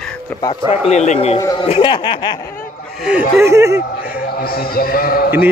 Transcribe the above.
Terpaksa keliling nih. Ini.